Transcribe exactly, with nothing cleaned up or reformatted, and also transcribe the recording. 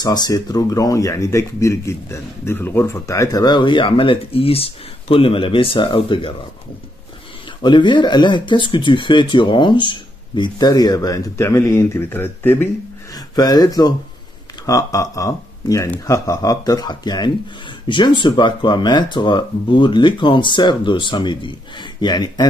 Ça c'est trop grand، يعني ده كبير جدا. دي في الغرفة بتاعتها بقى وهي عمالة تقيس كل ملابسها أو تجربهم. اوليفير قال لها: qu'est-ce que tu fais؟ Tu ranges؟ بيتريق بقى، انت بتعملي إيه؟ انت بترتبي؟ فقالت له ها ها ها، يعني ها ها ها، بتضحك يعني، je ne sais pas quoi mettre pour le concert de samedi، يعني.